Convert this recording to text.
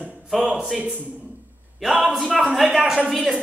Vorsitzenden. Ja, aber Sie machen heute auch schon vieles.